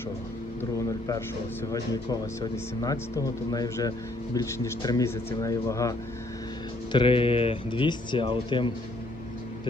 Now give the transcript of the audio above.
2.01. Сьогодні якого? Сьогодні 17-го, то в неї вже більше ніж 3 місяці. В неї вага 3200, а отим.